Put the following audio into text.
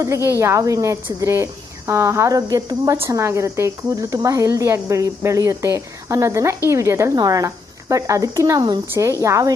ಕೂದಲಿಗೆ ಯಾವ ಎಣ್ಣೆ ಹಚ್ಚಿದ್ರೆ ಆರೋಗ್ಯ ತುಂಬ ಚೆನ್ನಾಗಿರುತ್ತೆ, ಕೂದಲು ತುಂಬ ಹೆಲ್ದಿಯಾಗಿ ಬೆಳೆಯುತ್ತೆ ಅನ್ನೋದನ್ನು ಈ ವಿಡಿಯೋದಲ್ಲಿ ನೋಡೋಣ. ಬಟ್ ಅದಕ್ಕಿಂತ ಮುಂಚೆ ಯಾವ